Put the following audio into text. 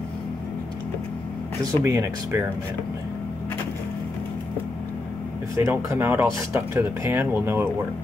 This will be an experiment. If they don't come out all stuck to the pan, we'll know it worked.